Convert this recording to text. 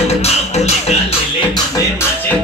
नाम बोलेगा ले ले बंदे नाचे।